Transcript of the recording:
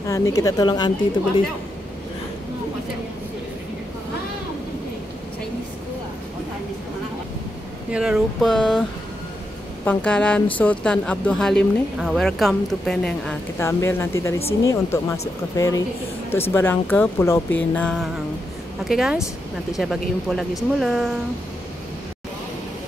Ni kita tolong auntie tu beli. Chinese school lah. Ni ada rupa Pangkalan Sultan Abdul Halim ni. Welcome to Penang. Kita ambil nanti dari sini untuk masuk ke ferry untuk seberang ke Pulau Pinang. Okay guys, nanti saya bagi info lagi semula.